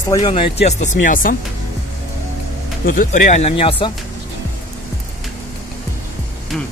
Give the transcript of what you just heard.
Слоеное тесто с мясом. Тут реально мясо.